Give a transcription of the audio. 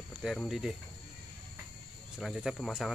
Seperti air mendidih. Selanjutnya pemasangan.